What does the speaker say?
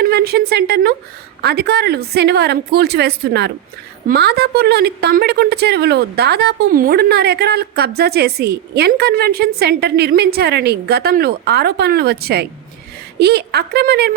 Convention సెంటర్ను అధికారులు శనివారం కూల్చివేస్తున్నారు. మాదాపూర్లోని తమ్మిడికుంట చెరువులో దాదాపు 3.5 ఎకరాలు కబ్జా చేసి N convention centre నిర్మించారని గతంలో ఆరోపణలు వచ్చాయి. ఈ అక్రమ నిర్మాణం.